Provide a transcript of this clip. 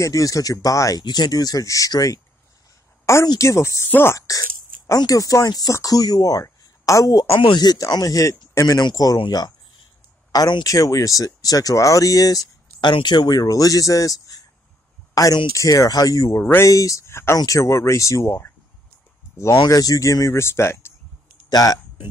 Can't do this because you're bi. You can't do this because you're straight. I don't give a fuck. I don't give a flying fuck who you are. I'm gonna hit Eminem quote on y'all. I don't care what your sexuality is. I don't care what your religion is. I don't care how you were raised. I don't care what race you are. Long as you give me respect. That.